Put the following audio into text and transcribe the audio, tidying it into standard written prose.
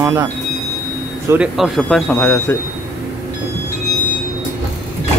No ntag. 10 点20分 xeem phais xwb.